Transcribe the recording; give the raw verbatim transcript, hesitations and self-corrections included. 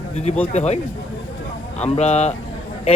যদি বলতে হয়, আমরা।